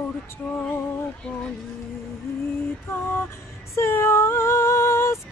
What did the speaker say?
Haurtxo polita.